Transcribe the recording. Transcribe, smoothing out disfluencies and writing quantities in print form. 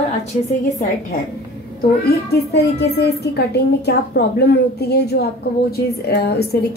अच्छे से ये सेट है। तो ये किस तरीके से इसकी कटिंग में क्या प्रॉब्लम होती है जो आपका वो चीज़ इस तरीके।